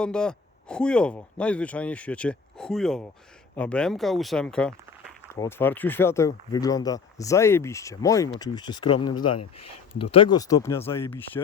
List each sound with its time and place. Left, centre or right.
0.0 s speech: centre
9.6 s a sound: left
10.0 s speech: left